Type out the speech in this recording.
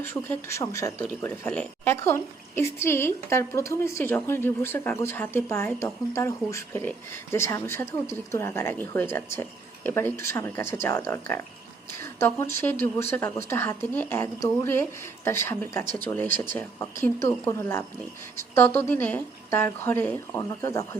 সুখে একটা সংসার তৈরি করে ফেলে। এখন স্ত্রী, তার প্রথম স্ত্রী যখন ডিভোর্সের কাগজ হাতে পায় তখন তার হুঁশ ফেরে যে স্বামীর সাথে অতিরিক্ত রাগারাগি হয়ে যাচ্ছে, এবার একটু স্বামীর কাছে যাওয়া দরকার। তখন সে ডিভোর্সের কাগজটা হাতে নিয়ে এক দৌড়ে তার স্বামীর কাছে চলে এসেছে, কিন্তু কোনো লাভ নেই। ততদিনে তার ঘরে অন্য কেউ দখল।